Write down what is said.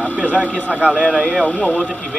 Apesar que essa galera aí é uma ou outra que vem.